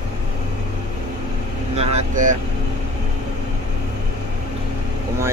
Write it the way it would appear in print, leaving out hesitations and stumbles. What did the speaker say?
Na hát, akkor majd.